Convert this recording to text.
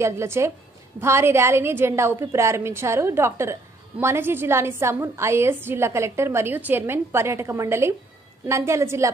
విద్యార్థులచే భారీ ర్యాలీని జెండా ఊపి ప్రారంభించారు. డాక్టర్ మనజీ జిలానీ సమూన్ ఐఏఎస్ జిల్లా కలెక్టర్ మరియు చైర్మన్ పర్యాటక మండలి నంద్యాల జిల్లా.